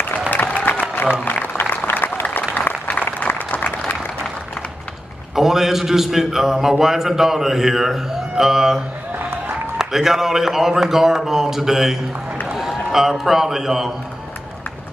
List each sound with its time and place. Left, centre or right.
0.3 s applause: left
1.1 s applause: left
2.5 s a sound: left
5.3 s a man's voice: centre